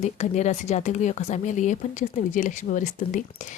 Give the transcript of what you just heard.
కన్యారాశి జాతకుల యొక్క సమయంలో ఏ పని చేసినా విజయలక్ష్మి వరిస్తుంది.